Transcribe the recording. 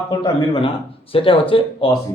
ফলটা মিলবে না, সেটা হচ্ছে অসীম।